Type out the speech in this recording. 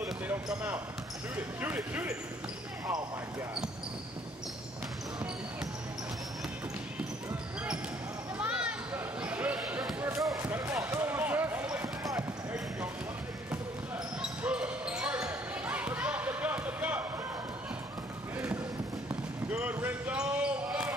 If they don't come out. Shoot it, shoot it, shoot it. Oh my God. Come on. Good, go. Cut him off, cut him off. All the way to the right. There you go. You want to make it go to the left. Good. Perfect. Look up, look up, look up. Good, Renzo.